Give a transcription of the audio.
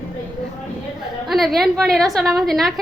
અને બેનપણી રસોડામાંથી નાખે.